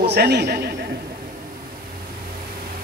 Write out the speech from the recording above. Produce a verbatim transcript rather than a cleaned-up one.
हुसैनी है।